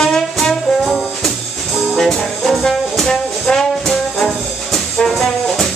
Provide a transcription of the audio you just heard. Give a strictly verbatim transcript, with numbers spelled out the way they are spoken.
(no speech)